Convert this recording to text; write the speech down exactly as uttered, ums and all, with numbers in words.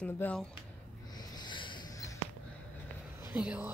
The bell. Let me go.